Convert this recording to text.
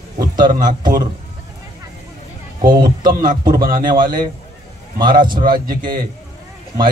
उत्तर नागपुर को उत्तम नागपुर बनाने वाले महाराष्ट्र राज्य के।